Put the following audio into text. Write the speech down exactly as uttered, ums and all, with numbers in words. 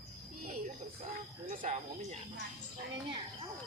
พี่ Mula sa amo niya. Ano niya?